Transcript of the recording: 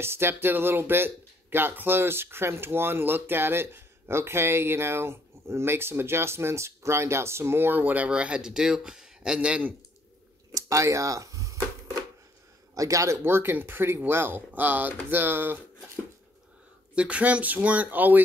Stepped it a little bit, got close, crimped one, looked at it. Okay, you know, make some adjustments, grind out some more, whatever I had to do. And then I got it working pretty well. The crimps weren't always